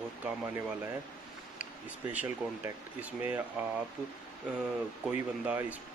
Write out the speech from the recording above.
बहुत काम आने वाला है। स्पेशल कॉन्टैक्ट, इसमें आप कोई बंदा इस।